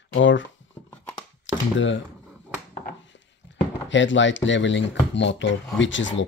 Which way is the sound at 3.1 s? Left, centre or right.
Left.